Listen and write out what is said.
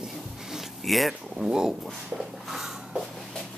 Yet, whoa.